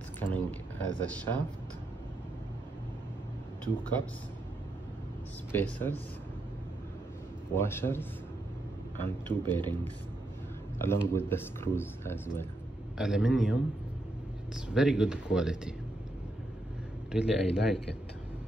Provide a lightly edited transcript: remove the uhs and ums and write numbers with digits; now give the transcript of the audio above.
It's coming as a shaft, two cups, spacers, washers, and two bearings, along with the screws as well. Aluminium, it's very good quality. Really, I like it.